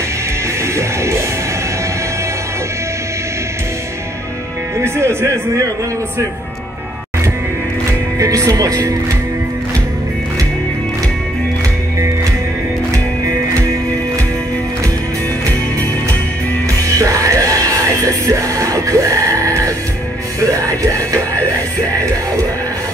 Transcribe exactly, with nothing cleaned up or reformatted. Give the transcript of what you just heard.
Let me see those hands in the air. Let us see. Thank you so much. My eyes are so clear, I can finally see the world.